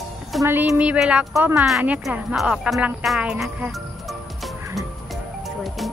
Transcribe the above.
สุมาลีมีเวลาก็มาเนี่ยค่ะ มาออกกำลังกายนะคะ สวยจ